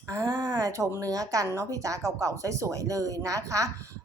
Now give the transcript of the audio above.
ชมเนื้อกันเนาะพี่จ๋าเก่าๆสวยๆเลยนะคะ